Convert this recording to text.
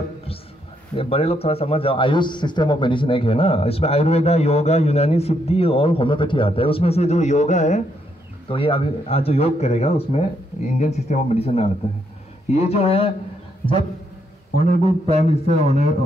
ये बड़े लोग थोड़ा समझ जाओ, आयुष system of medicine एक है ना, इसमें आयुर्वेदा, योगा, यूनानी, सिद्धि और होम्योपैथी आता है। उसमें से जो योगा है, तो ये अभी आज जो योग करेगा उसमें Indian system of medicine में आता है। ये जो है, जब Honourable Prime Minister.